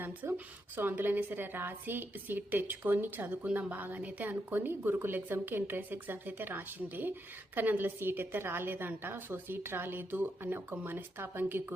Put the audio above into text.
So అందులోనే సరే రాసి సీట్ తెచ్చుకొని చదువుకుందాం బాగానైతే అనుకొని గురుకుల ఎగ్జామ్కి ఎంట్రన్స్ ఎగ్జామ్స్ అయితే రాసింది. కానీ అందులో సీట్ అయితే రాలేదంట. సో సీట్ రాలేదు అనే ఒక మనస్తాపానికి.